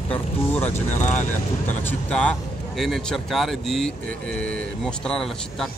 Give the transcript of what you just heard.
Apertura generale a tutta la città e nel cercare di mostrare alla città.